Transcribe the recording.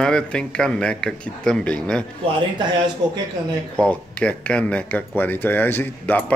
Área tem caneca aqui também, né? R$ 40 qualquer caneca. Qualquer caneca, R$ 40 e dá pra